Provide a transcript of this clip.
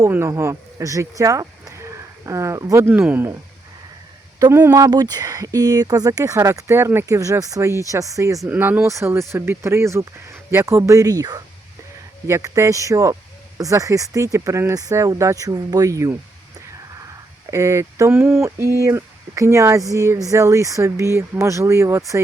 Духовного життя в одному. Тому, мабуть, і козаки-характерники вже в свої часи наносили собі тризуб як оберіг, як те, що захистить і принесе удачу в бою. Тому і князі взяли собі, можливо, цей.